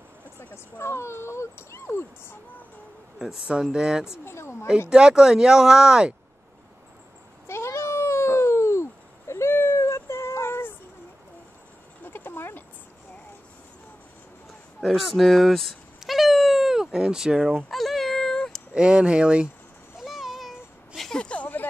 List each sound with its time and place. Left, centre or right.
0.7 s speech: left
3.2 s speech: centre
4.2 s speech: left
4.7 s speech: centre
7.4 s cat: left
9.3 s a sound: left
12.0 s a sound: left
14.9 s speech: centre
17.6 s meow: centre
18.7 s speech: centre
20.0 s a sound: centre
21.1 s vehicle: centre